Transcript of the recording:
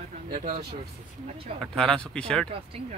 1800 की शर्ट।